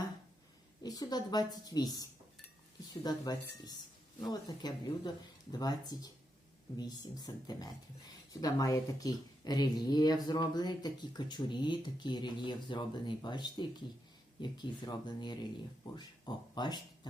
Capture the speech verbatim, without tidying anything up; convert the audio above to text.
І сюди двадцять вісім. І сюди двадцять вісім. Ну, отаке блюдо двадцять вісім сантиметрів. Сюди має такий рельєф зроблений, такі качурі, такий рельєф зроблений. Бачите, який, який зроблений рельєф. Боже. О, бачите?